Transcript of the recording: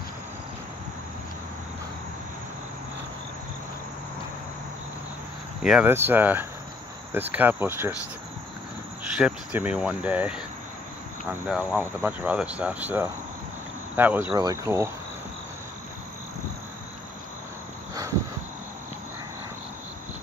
Yeah, this cup was just shipped to me one day, and along with a bunch of other stuff, so that was really cool.